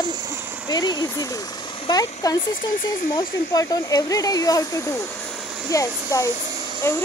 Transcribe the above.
Very easily, but consistency is most important. Every day you have to do. Yes guys, every.